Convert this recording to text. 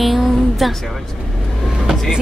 Sí.